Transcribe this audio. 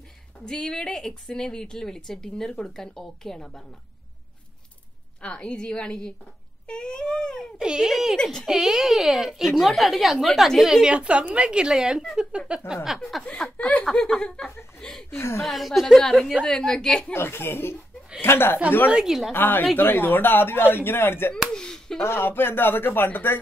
ജീവയുടെ എക്സിനെ വീട്ടിൽ വിളിച്ച് ഡിന്നർ കൊടുക്കാൻ ഓക്കെയാണ് അപർണ. ആ, ഇനി ജീവ കാണിക്ക്. ഇങ്ങോട്ടാണെങ്കിൽ അങ്ങോട്ട് അങ്ങനെ തന്നെയാ, സമ്മതിക്കില്ല ഞാൻ. ഇപ്പോഴാണ് പലതും അറിഞ്ഞത് എന്നൊക്കെ. കണ്ട, സമ്മതിക്കില്ല, ഇതുകൊണ്ട് ആദ്യം ഇങ്ങനെ കാണിച്ച. അപ്പൊ എന്താ അതൊക്കെ പണ്ടത്തെ.